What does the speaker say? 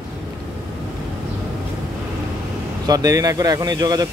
So আর দেরি না করে এখনই যোগাযোগ।